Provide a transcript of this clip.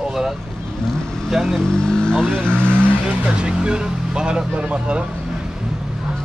Olarak kendim alıyorum, zırhla çekiyorum, baharatlarımı atarak.